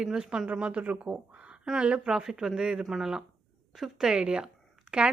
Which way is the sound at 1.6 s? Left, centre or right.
Centre.